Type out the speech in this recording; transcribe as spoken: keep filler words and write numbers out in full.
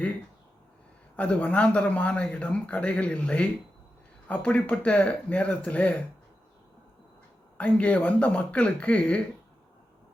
அது வனாந்தரமான இடம், கடைகள் இல்லை. அப்படிப்பட்ட நேரத்தில் அங்கே வந்த மக்களுக்கு.